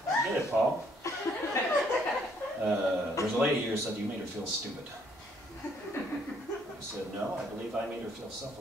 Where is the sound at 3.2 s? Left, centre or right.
Left.